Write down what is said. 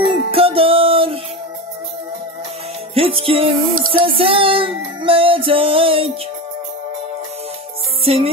Kadar hiç kimse sevmeyecek seni.